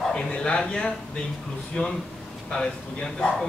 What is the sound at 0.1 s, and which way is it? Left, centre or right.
Speech, centre.